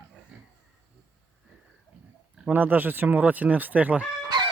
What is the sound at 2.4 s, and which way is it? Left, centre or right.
Speech, right.